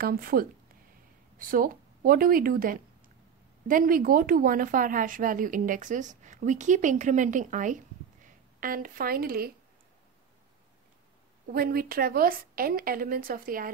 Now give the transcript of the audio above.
Become full. So what do we do then? Then we go to one of our hash value indexes, we keep incrementing I, and finally, when we traverse n elements of the array,